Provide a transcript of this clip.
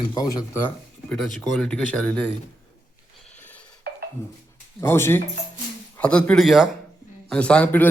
पाहू शकता पिठाची क्वालिटी कशी आलेली आहे. मावशी, हातात पीठ घ्या आणि सांग पीठ.